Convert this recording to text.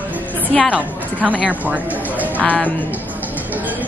Seattle, Tacoma Airport.